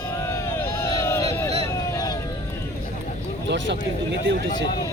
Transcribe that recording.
দর্শক কিন্তু মেতে উঠেছে।